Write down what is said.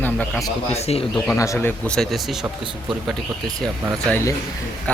আমরা কাজ করতেছি, দোকান আসলে গুছাইতেছি, সব কিছু পরিপাটি করতেছি। আপনারা চাইলে।